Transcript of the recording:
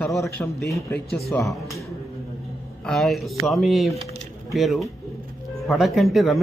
సర్వరక్షం దేహి ప్రయచ్చ స్వాహ. ఆ స్వామి పేరు పడకంటి.